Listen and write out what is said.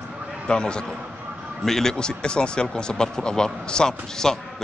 Dans nos écoles. Mais il est aussi essentiel qu'on se batte pour avoir 100%.